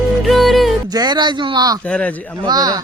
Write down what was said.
ஜெயராஜ்மா. ஜெயராஜ். அம்மா பேரு?